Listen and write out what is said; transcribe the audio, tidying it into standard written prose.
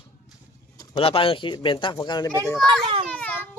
Wala pa ang benta? Magkano na benta niyo?